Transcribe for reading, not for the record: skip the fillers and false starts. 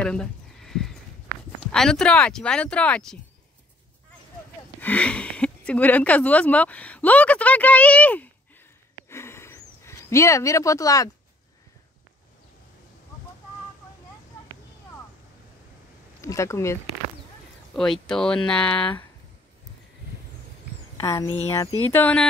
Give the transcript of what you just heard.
Andar. Vai no trote, vai no trote. Segurando com as duas mãos. Lucas, tu vai cair! Vira, vira pro outro lado. Vou botar a corneta aqui, ó. Ele tá com medo. Oi, Tona. A minha pitona.